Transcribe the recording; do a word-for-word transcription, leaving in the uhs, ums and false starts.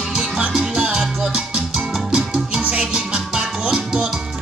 Di maglagot, kinsay di magbagot-got.